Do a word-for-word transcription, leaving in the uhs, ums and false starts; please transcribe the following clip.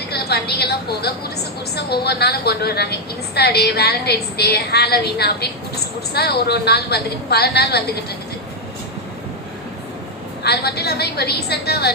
இருக்கிற பண்டிகைலாம் போக புதுசு புதுசாக ஒவ்வொரு நாளும் கொண்டு வர்றாங்க. இன்ஸ்டா டே, வேலண்டைன்ஸ் டே, ஹாலோவீன் அப்படின்னு புதுசு புதுசாக ஒரு ஒரு நாள் வந்துக்கிட்டு பல நாள் வந்துக்கிட்டு இருக்குது. அது மட்டும் இல்லாமல் இப்போ ரீசெண்டாக.